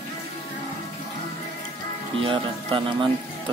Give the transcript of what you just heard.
Biar tanaman